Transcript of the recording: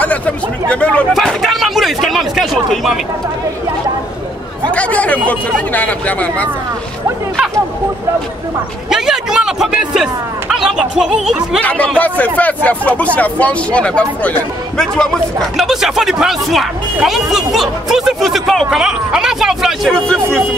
Ɛna sɛ mesumi deɛ mɛlɔ. Fa sika no ma me, wura sika no ma me, sika nhyɛ ɔtɔ yi ma me. Sika bi ahɛ mbɔtɔ ne nyinaa na mede ama masa. Yɛyɛ adwuma nɔpa bɛyɛ 6 ama abɔtoɔ wo. Anɔpa sɛ fɛs yɛfo abusuafoɔ nson na ɛbɛforɔ yɛn. Megye wɔn mo sika. Na abusuafoɔ nipa nso a wɔn furusi furusi kɔ ɔkama amanfoɔ afura nhyɛ. Furusi furusi.